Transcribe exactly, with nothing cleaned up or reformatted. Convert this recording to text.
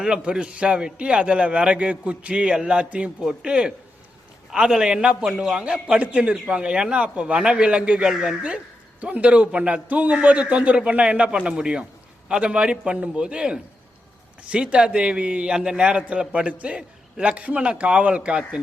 பள்ளம் பெருசாக வெட்டி அதில் விறகு குச்சி எல்லாத்தையும் போட்டு அதில் என்ன பண்ணுவாங்க, படுத்துன்னு இருப்பாங்க. ஏன்னா அப்போ வனவிலங்குகள் வந்து தொந்தரவு பண்ணாது. தூங்கும்போது தொந்தரவு பண்ணால் என்ன பண்ண முடியும்? அதை மாதிரி பண்ணும்போது சீதாதேவி அந்த நேரத்தில் படுத்து லக்ஷ்மண காவல் காத்து.